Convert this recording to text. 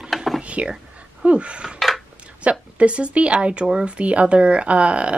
Here. Whew. So this is the eye drawer of the other